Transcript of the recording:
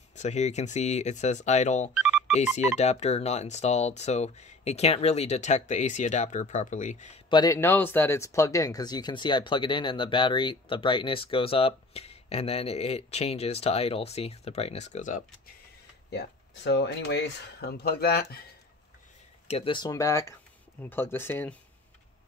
So here you can see it says idle, AC adapter not installed, so it can't really detect the AC adapter properly. But it knows that it's plugged in because you can see I plug it in and the battery, the brightness goes up, and then it changes to idle. See, the brightness goes up. Yeah. So anyways, unplug that, get this one back, and plug this in.